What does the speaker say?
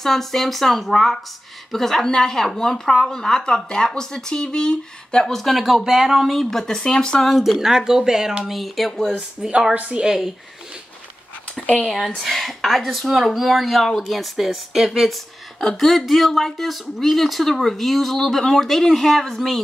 Samsung rocks, because I've not had one problem. I thought that was the TV that was going to go bad on me, but the Samsung did not go bad on me. It was the RCA. And I just want to warn y'all against this. If it's a good deal like this, read into the reviews a little bit more. They didn't have as many.